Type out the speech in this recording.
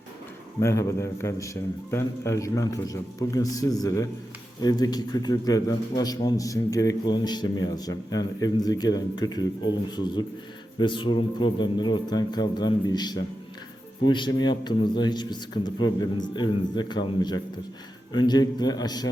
Merhaba değerli kardeşlerim, ben Ercüment Hoca. Bugün sizlere evdeki kötülüklerden ulaşmanız için gerekli olan işlemi yazacağım. Yani evinize gelen kötülük, olumsuzluk ve sorun problemleri ortadan kaldıran bir işlem. Bu işlemi yaptığımızda hiçbir sıkıntı probleminiz evinizde kalmayacaktır. Öncelikle aşağı